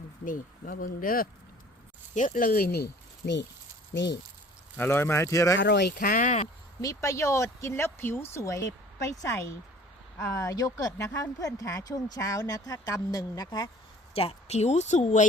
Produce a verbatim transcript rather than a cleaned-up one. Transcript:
นี่มาเบิ่งเด้อเยอะเลยนี่ นี่ นี่ อร่อยไหมที่รัก อร่อยค่ะ มีประโยชน์กินแล้วผิวสวยไปใส่เอ่อโยเกิร์ตนะคะเพื่อนๆค่ะช่วงเช้านะคะกำหนึ่งนะคะ จะผิวสวย